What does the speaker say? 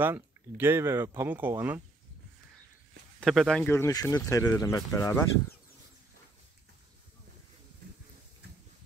Geyve ve Pamukova'nın tepeden görünüşünü seyredelim hep beraber.